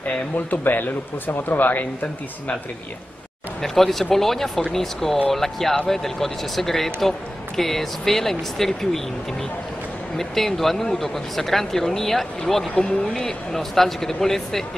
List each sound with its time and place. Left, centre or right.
0.0 s speech: left
3.6 s speech: centre
10.1 s speech: centre
12.7 s speech: left
13.2 s speech: centre